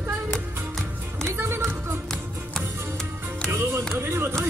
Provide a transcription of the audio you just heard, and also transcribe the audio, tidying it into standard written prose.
える目覚めのここ。世のは流れはない。